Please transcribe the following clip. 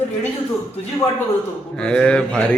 रेडीच होतो, तुझी वाट बघत होतो. ए भारी.